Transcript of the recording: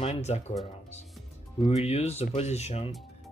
Their coherence. We will use the position.